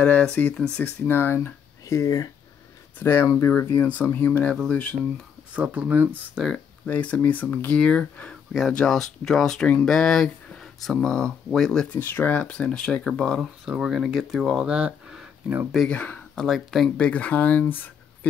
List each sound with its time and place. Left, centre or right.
0.0 s speech: centre
0.8 s speech: left
3.0 s speech: left
5.5 s speech: centre
6.9 s speech: centre
12.0 s speech: left
13.4 s speech: centre
14.6 s a sound: centre
15.9 s speech: centre
16.4 s speech: centre
16.9 s speech: centre